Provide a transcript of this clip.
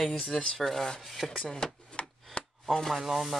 I use this for fixing all my lawn.